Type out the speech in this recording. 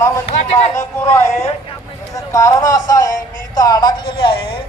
म्हणजे मालक गुरु आहे. त्याचं कारण असं आहे, मी इथं अडकलेले आहे.